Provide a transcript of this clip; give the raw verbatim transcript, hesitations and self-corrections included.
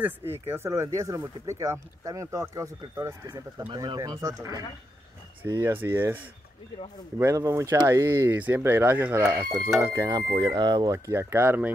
Y que Dios se lo bendiga y se lo multiplique, ¿va? También todos aquellos suscriptores que siempre están pendientes de nosotros, ¿va? Sí, así es. Y bueno, pues mucha ahí, siempre gracias a las personas que han apoyado aquí a Carmen.